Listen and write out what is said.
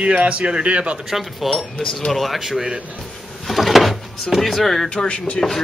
You asked the other day about the trumpet fault. This is what'll actuate it. So these are your torsion tubes.